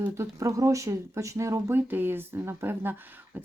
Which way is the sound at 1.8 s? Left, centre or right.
Right.